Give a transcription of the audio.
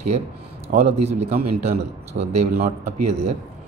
Here, all of these will become internal, so they will not appear there.